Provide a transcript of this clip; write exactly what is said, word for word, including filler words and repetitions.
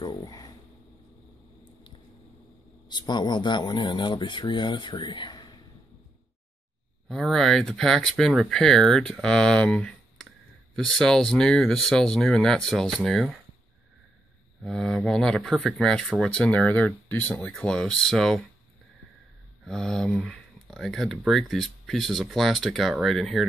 Go. Spot weld that one in. That'll be three out of three. All right, the pack's been repaired. Um, this cell's new, this cell's new, and that cell's new. Uh, while not a perfect match for what's in there, they're decently close. So um, I had to break these pieces of plastic out right in here.